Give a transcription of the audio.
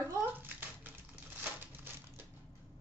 Oval.